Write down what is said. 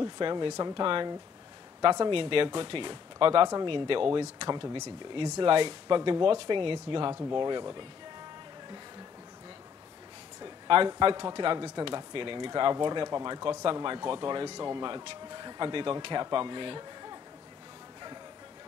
Family sometimes doesn't mean they're good to you, or doesn't mean they always come to visit you. It's like, but the worst thing is you have to worry about them. I totally understand that feeling because I worry about my godson and my goddaughter so much, and they don't care about me.